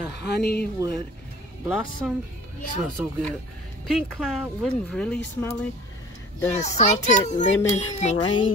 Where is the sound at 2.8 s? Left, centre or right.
Centre.